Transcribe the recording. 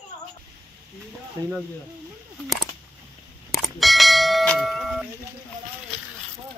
सही ना।